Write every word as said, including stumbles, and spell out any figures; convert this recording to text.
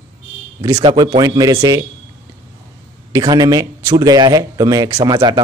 Greece का कोई point मेरे से दिखाने में छूट गया है तो मैं क्षमा चाहता हूँ।